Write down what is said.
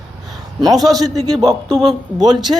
নওশাদ সিদ্দিকীর বক্তব্য বলছে।